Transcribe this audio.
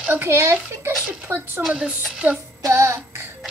Okay, I think I should put some of this stuff back.